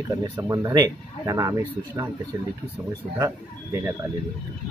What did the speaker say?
करण्यासंबंधाने त्यांना आम्ही सूचना आणि त्याचे लेखी समयसुद्धा देण्यात आलेली होती.